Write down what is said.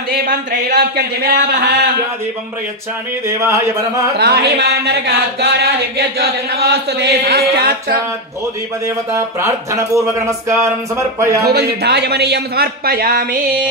దీపం త్రైలోక్యం దివ్యావహ దీపం ప్రయచ్ఛామి దేవాయ పరమాత్మనే త్రాహి మాం నరకాద్ఘోర దివ్యజ్యోతిర్నమోస్తుతే. సాక్షాత్ భూదీపదేవత ప్రార్థన పూర్వక నమస్కారం సమర్పయామి. సిద్ధాయమనీయం సమర్పయామి.